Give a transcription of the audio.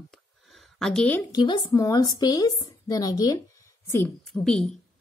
Again give a small space, then again see B.